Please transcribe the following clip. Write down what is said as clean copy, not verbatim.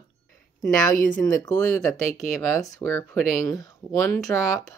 Now using the glue that they gave us, we're putting one drop